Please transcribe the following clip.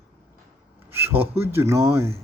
সহজ নয়।